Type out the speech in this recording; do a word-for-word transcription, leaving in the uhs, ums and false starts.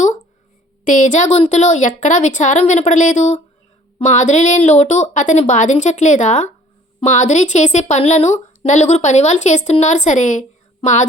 తేజ గొంతులో ఎక్కడా విచారం వినపడలేదు. మాధురి లేని లోటు అతన్ని బాధించట్లేదా? మాధురి చేసే పనులను నలుగురు పనివాళ్ళు చేస్తున్నారు సరే. మాధురి.